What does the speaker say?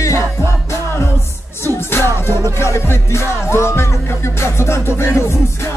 Substrato, locale pettinato, a me non cambia un cazzo, tanto vedo.